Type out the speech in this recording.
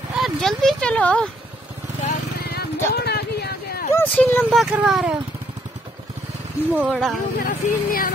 यार जल्दी चलो। मोड़ आ गया। क्यों सीन लंबा करवा रहे हो? मोड़ आ मेरा सीन नहीं।